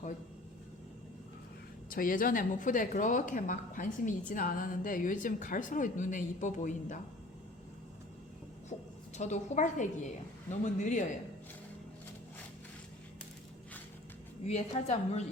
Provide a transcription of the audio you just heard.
저 예전에 무프대 그렇게 막 관심이 있지는 않았는데 요즘 갈수록 눈에 이뻐 보인다. 저도 후발색이에요. 너무 느려요. 위에 살짝 물.